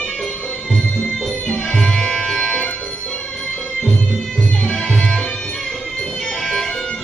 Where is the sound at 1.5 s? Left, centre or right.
Centre.